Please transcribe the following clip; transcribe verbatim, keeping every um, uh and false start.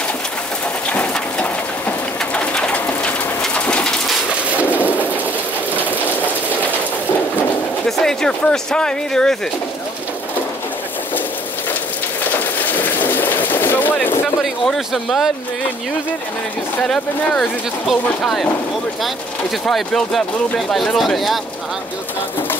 This ain't your first time either, is it? No. So what, did somebody order some mud and they didn't use it and then it just set up in there, or is it just over time? Over time. It just probably builds up little bit by little It builds up, bit. Yeah, uh-huh, builds up, builds up.